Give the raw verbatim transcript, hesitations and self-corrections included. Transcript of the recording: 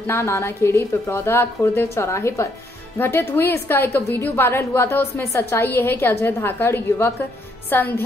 घटना नानाखेड़ी पिपरौदा खुर्द चौराहे पर घटित हुई। इसका एक वीडियो वायरल हुआ था। उसमें सच्चाई ये है कि अजय धाकड़ युवक संध्या।